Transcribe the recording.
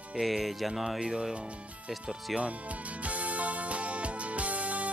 Ya no ha habido extorsión.